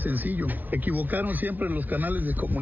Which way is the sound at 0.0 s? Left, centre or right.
Right.